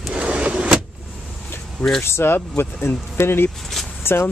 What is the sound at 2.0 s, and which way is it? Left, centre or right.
Speech, left.